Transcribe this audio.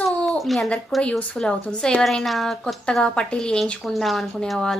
So మీ అందరికి కూడా useful అవుతుంది. సో ఎవరైనా కొత్తగా పట్టీలు చేయించుకుందాం అనుకునే వాళ్ళు.